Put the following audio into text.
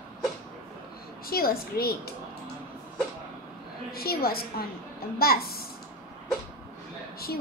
She was great. She was on a bus. She